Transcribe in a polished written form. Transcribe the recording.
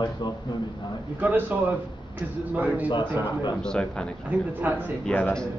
Off, nobody panic. You've got to sort of, because not only the things move. I'm so panicked. I think the tactic. Yeah, that's.